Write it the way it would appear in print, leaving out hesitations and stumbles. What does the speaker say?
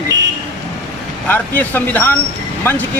भारतीय संविधान मंच की।